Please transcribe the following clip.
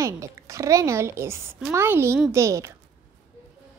And Krenel is smiling there.